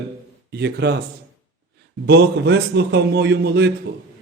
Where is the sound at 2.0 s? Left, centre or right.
Right.